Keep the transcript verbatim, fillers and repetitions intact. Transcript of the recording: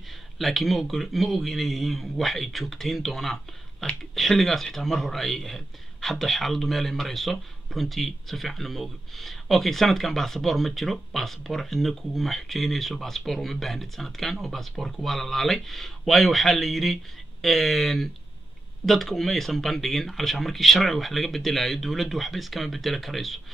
Laakiin ma og ma ogi inay yihiin wax ay joogtayn doonaan. Xilligaas xitaa mar hore ayay ahayd. Hadda xaaladdu meel ay marayso runtii si fiican uma ogi. Okay, sanadkan basaboor ma jiro, basaboor cidna kuguma xujeynayso, basaboor uma baahnid sanadkan oo basaboorka waa la laalay. Waayo waxaa la yidhi dadka uma aysan bandhigin calashaan markii sharci wax laga bedelayo dowladdu waxba iskama bedeli karayso.